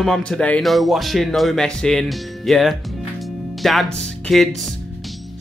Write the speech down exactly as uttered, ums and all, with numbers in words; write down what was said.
Mum today, no washing, no messing, yeah. Dads, kids,